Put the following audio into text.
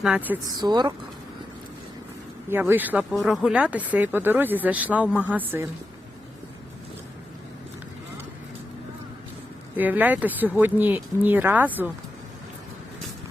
15:40. Я вийшла прогулятися і по дорозі зайшла в магазин. Уявляєте, сьогодні ні разу.